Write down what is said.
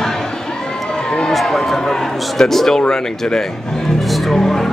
Oldest bike I've ever restored. That's still running today. Still running.